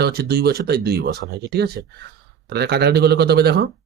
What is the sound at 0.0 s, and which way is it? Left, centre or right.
Speech, right.